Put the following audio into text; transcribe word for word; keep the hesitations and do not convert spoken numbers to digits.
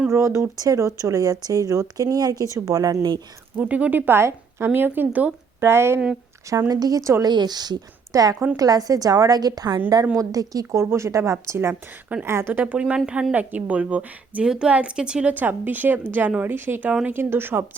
রোদ উঠছে, রোদ চলে যাচ্ছে, এই রোদকে নিয়ে আর কিছু বলার নেই। গুটি গুটি পায়ে আমিও কিন্তু প্রায় সামনের দিকে চলেই এসছি। তো এখন ক্লাসে যাওয়ার আগে ঠান্ডার মধ্যে কি করব সেটা ভাবছিলাম, কারণ এতটা পরিমাণ ঠান্ডা কি বলবো। যেহেতু আজকে ছিল ছাব্বিশে জানুয়ারি, সেই কারণে কিন্তু সব।